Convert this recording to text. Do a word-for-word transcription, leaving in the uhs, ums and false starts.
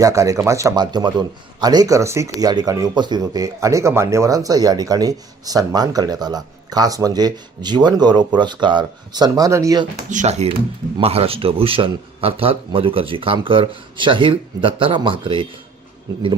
या कार्यक्रमाच्या माध्यमातून अनेक रसिक या ठिकाणी उपस्थित होते. अनेक मान्यवरांचा या ठिकाणी सन्मान करण्यात आला. खास म्हणजे जीवन गौरव पुरस्कार सन्माननीय शाहीर महाराष्ट्र भूषण अर्थात मधुकरजी खामकर, शाहीर दत्ताराम म्हात्रे.